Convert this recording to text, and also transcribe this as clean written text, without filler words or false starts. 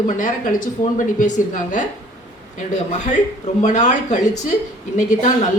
மணி நேரம் கழித்து ஃபோன் பண்ணி பேசியிருக்காங்க. என்னுடைய மகள் ரொம்ப நாள் கழித்து இன்னைக்கு தான்.